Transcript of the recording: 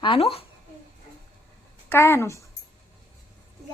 आणू? काय आणू?